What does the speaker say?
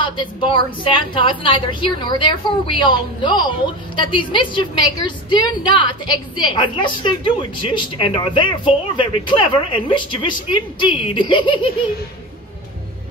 This barn Santa is neither here nor there, for we all know that these mischief makers do not exist. Unless they do exist and are therefore very clever and mischievous indeed.